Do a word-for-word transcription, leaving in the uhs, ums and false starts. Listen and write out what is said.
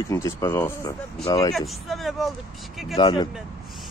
Откликнитесь, пожалуйста. Давайте. Бишкекке түшсөм эле болду. Бишкекке Да, түшөм мен.